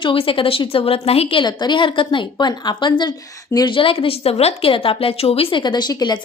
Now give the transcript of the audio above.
24 एकादशीचं व्रत नाही केलं तरी हरकत नाही, पण आपण जर निर्जला एकादशीचं व्रत केलं तर आपल्याला 24 एकादशी केल्याचं.